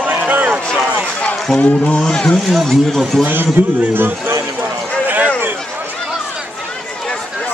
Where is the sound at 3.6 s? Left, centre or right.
Right.